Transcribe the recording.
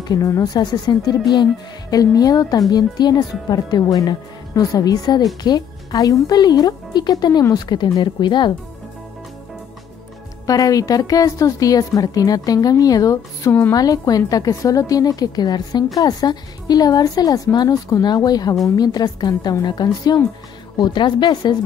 Que no nos hace sentir bien, el miedo también tiene su parte buena. Nos avisa de que hay un peligro y que tenemos que tener cuidado. Para evitar que estos días Martina tenga miedo, su mamá le cuenta que solo tiene que quedarse en casa y lavarse las manos con agua y jabón mientras canta una canción. Otras veces